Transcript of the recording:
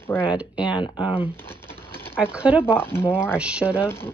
Bread, and I could have bought more. I should have.